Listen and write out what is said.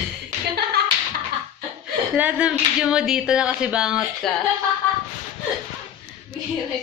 Lahat ng video mo dito nakasibangot ka.